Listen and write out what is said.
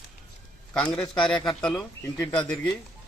కాంగ్రెస్ కార్యకర్తలు ఇంటింటా తిరిగి.